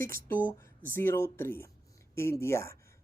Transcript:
6203. India.